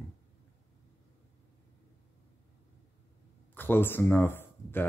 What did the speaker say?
Close enough that